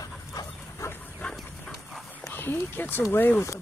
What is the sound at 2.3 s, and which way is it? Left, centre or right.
Speech, left.